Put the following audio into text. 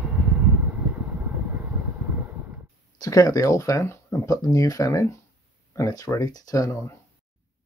Took out the old fan and put the new fan in, and it's ready to turn on.